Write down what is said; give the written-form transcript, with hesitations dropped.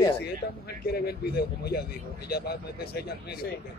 Si esta mujer quiere ver el video, como ella dijo, ella va a meterse ella al medio. Porque